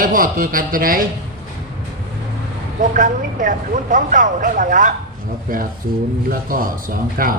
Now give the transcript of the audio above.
พ่อตัวกันตัวไหน ตัวกันมี8029เท่านั้นละ อ๋อ80แล้วก็29